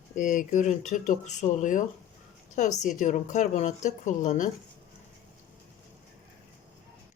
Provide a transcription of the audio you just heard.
görüntü dokusu oluyor. Tavsiye ediyorum, karbonat da kullanın.